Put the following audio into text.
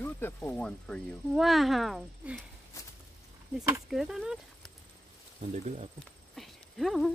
Beautiful one for you. Wow. This is good or not? And they're good apple. I don't know.